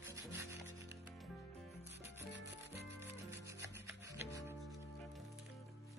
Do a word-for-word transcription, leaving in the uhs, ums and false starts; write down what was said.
(no speech)